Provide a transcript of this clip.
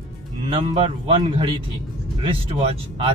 Number 1 घड़ी थी, wrist watch.